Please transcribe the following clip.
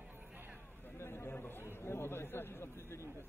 أمام الصدور.